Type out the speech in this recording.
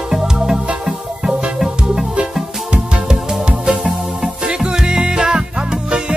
Tsiku lina Ambuye.